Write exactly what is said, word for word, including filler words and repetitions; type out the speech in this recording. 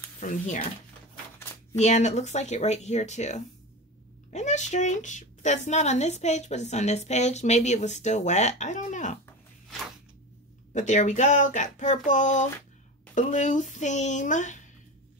From here. Yeah, and it looks like it right here too. Isn't that strange? That's not on this page, but it's on this page. Maybe it was still wet. I don't know. But there we go. Got purple, blue theme.